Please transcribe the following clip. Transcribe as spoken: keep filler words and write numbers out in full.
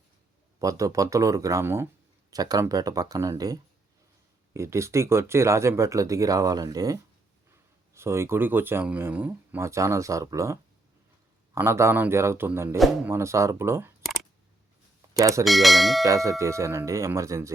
పొద్దు పొత్తలూరు గ్రామం, చక్రంపేట పక్కనండి. ఈ డిస్టిక్ వచ్చి రాజంపేటలో దిగి రావాలండి. సో ఈ గుడికి వచ్చాము మేము మా ఛానల్ సార్పులో. అన్నదానం జరుగుతుందండి మన సార్పులో. కేసరి ఇవ్వాలని కేసరి చేశానండి ఎమర్జెన్సీ.